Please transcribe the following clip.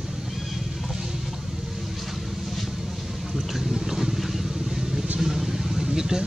Tôi chạy thun. Biết đấy.